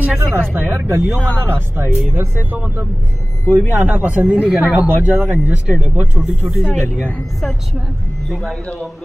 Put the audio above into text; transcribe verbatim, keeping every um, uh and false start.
अच्छा रास्ता है यार, गलियों वाला रास्ता है इधर से तो मतलब कोई भी आना पसंद ही नहीं करेगा, बहुत ज्यादा कंजेस्टेड है, बहुत छोटी छोटी सी गलियां हैं सच में। तो गाइस अब हम।